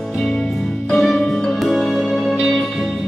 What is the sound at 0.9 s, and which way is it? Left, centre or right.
Music, centre.